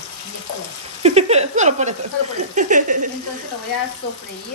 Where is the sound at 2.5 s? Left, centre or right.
Centre.